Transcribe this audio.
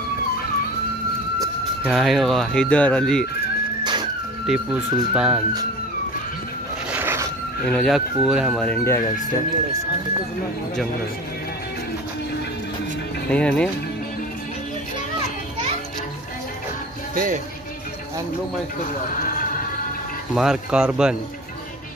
यहाँ है हैदर अली, टीपू सुल्तान। इन्होंने पूरे हमारे इंडिया का जंगल नहीं है, नहीं हे Anglo Mysore war. Mark carbon.